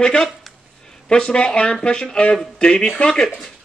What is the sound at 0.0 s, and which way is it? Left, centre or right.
Speech, left.